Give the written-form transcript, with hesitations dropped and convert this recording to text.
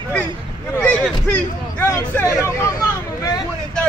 P, the biggest P. You know what I'm saying? On my mama, man.